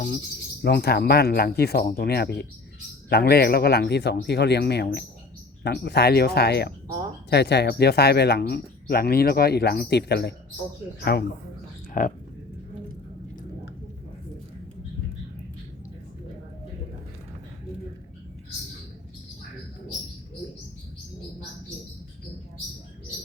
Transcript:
ลองถามบ้านหลังที่สองตรงเนี้ยพี่ หลังแรกแล้วก็หลังที่สองที่เขาเลี้ยงแมวเนี่ย หลังซ้ายเลี้ยวซ้ายอ่ะ อ๋อ ใช่ใช่ครับเลี้ยวซ้ายไปหลังนี้แล้วก็อีกหลังติดกันเลย โอเคค่ะ ครับผม ขอบคุณค่ะ ครับ